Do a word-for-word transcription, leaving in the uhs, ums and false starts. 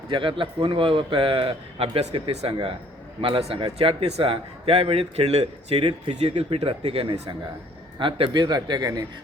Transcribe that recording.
जगातला कोण व- प- अभ्यास करते सांगा मला. सांगा, चार ते सहा त्या वेळेत खेळलं, शरीर फिजिकल फिट राहते का नाही सांगा. हां, तब्येत राहते का नाही?